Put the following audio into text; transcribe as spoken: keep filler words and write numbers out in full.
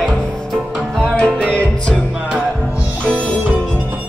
Aren't they too much?